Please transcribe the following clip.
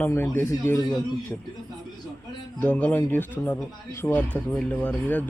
నిందేసి జైలుకు పంపించారు. దొంగలను చేస్తున్నారు. సువార్తకు వెళ్ళే వారి మీద.